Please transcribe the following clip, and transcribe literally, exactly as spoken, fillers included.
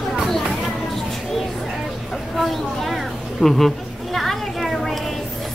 The trees are falling down. Mm-hmm. And the other doorway is.